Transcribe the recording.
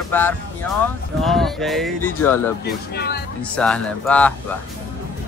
برف میاد. خیلی جالب بود این صحنه. به به.